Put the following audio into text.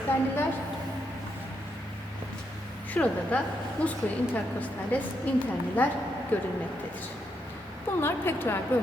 Externiler. Şurada da musculi intercostales interniler görülmektedir. Bunlar pektoral.